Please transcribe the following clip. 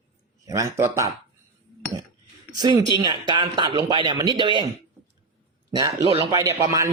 เห็นไหมตัวตัด ซึ่งจริงอ่ะการตัดลงไปเนี่ยมันนิดเดียวเอง นะหล่นลงไปเนี่ยประมาณ